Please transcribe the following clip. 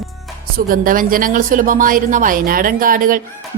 സുഗന്ധവ്യഞ്ജനങ്ങൾ സുലഭമായിരുന്ന വയനാടൻ കാടുകൾ.